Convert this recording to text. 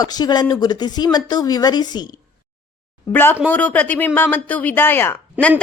ಪಕ್ಷಿಗಳನ್ನು ಗುರುತಿಸಿ ಮತ್ತು ವಿವರಿಸಿ. ಬ್ಲಾಕ್ 3, ಪ್ರತಿಬಿಂಬ ಮತ್ತು ವಿದಾಯ. ನಂತರ.